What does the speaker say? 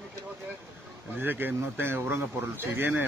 Dice que no tengo bronca por si viene.